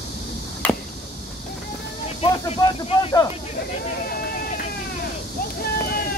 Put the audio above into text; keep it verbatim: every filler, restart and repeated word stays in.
버스 버스 버스.